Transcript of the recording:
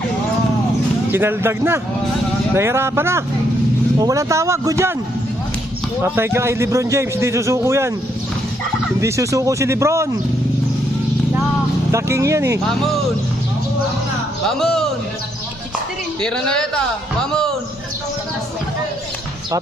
Kinaldag na. Nahirapan na. O walang tawag, good yan. Patay ka kay LeBron James, hindi susuko yan. Hindi susuko si LeBron. The King yan eh. Bamon! Bamon! Tira na ito! Bamon!